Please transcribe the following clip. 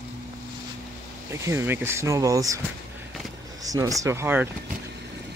I can't even make a snowballs. Snow's so hard.